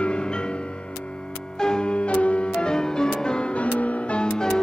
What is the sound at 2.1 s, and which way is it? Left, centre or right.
Music, left.